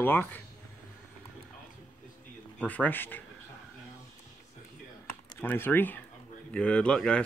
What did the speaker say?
Lock. Refreshed. 23. Good luck, guys.